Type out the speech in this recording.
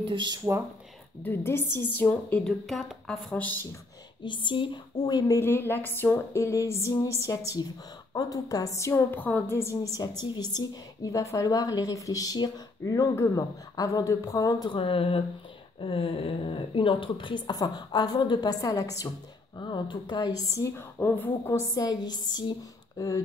De choix, de décision et de cap à franchir. Ici, où est mêlée l'action et les initiatives. En tout cas, si on prend des initiatives ici, il va falloir les réfléchir longuement avant de prendre une entreprise, enfin, avant de passer à l'action. Hein, en tout cas, ici, on vous conseille ici